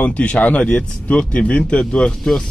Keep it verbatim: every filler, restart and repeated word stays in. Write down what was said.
Und die schauen halt jetzt durch den Winter, durch, durch.